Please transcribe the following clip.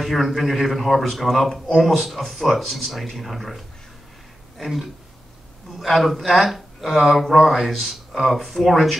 Here in Vineyard Haven Harbor has gone up almost a foot since 1900. And out of that rise, 4 inches.